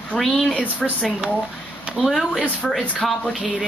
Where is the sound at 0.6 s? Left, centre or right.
Left.